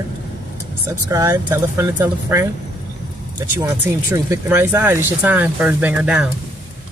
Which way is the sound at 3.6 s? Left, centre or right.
Centre.